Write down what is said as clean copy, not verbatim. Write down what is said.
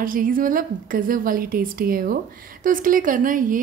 चीज़ मतलब गज़ब वाली टेस्टी है वो। तो उसके लिए करना ये।